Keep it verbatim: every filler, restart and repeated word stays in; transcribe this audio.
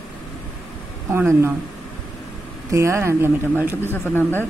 On and on. They are unlimited. Multiples of a number.